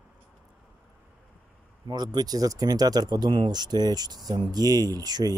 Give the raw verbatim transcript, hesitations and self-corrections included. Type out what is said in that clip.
Может быть, этот комментатор подумал, что я что-то там гей или что.